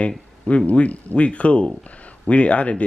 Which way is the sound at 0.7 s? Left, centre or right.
Left.